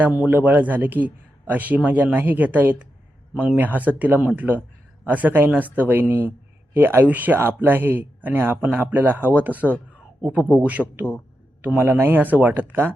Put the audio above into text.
मुलं बाळं झालं की अशी मजा नाही घेता येत. मग मी हसत तिला म्हटलं, असं काही नसतं वहिनी, हे आयुष्य आपलं आहे आणि आपण आपल्याला हवं तसं उपभोगू शकतो. तुम्हाला नाही असं वाटत का?